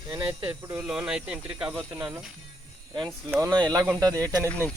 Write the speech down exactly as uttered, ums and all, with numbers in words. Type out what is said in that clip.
నేనైతే ఇప్పుడు లోన్ అయితే ఎంట్రీ కాబోతున్నాను ఫ్రెండ్స్. లోన ఎలాగుంటుంది ఏంటనేది నేను.